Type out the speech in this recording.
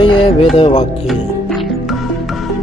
வேத வாக்கு.